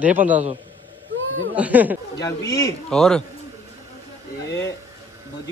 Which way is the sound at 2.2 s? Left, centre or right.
Centre.